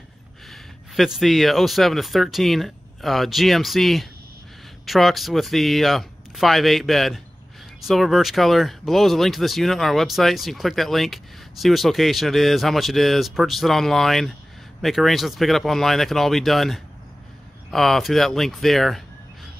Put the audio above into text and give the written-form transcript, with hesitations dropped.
Fits the 07 to 13 GMC trucks with the 5.8 bed. Silver birch color. Below is a link to this unit on our website, so you can click that link, see which location it is, how much it is, purchase it online, make arrangements to pick it up online. That can all be done through that link there.